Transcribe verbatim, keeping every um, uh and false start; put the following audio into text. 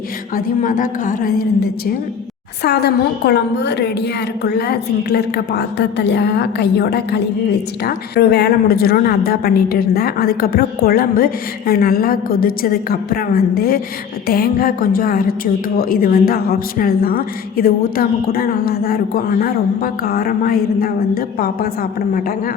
அதிகமாக தான் காரம் இருந்துச்சு. சாதமும் குழம்பும் ரெடியாக இருக்குள்ள சிங்கில் இருக்க பாத்திரத்தலையாக கையோட கழுவி வச்சுட்டா ஒரு வேலை முடிஞ்சிடும்னு அதான் பண்ணிகிட்டு இருந்தேன். அதுக்கப்புறம் குழம்பு நல்லா கொதிச்சதுக்கப்புறம் வந்து தேங்காய் கொஞ்சம் அரைச்சி ஊற்றுவோம். இது வந்து ஆப்ஷனல் தான். இது ஊற்றாம கூட நல்லா தான் இருக்கும். ஆனால் ரொம்ப காரமாக இருந்தால் வந்து பாப்பா சாப்பிட மாட்டாங்க.